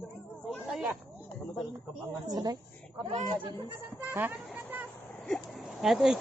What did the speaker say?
Saday. Ha? Ato.